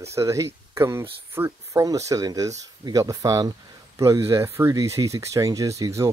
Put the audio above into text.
So the heat comes through from the cylinders. We got the fan, blows air through these heat exchangers, the exhaust.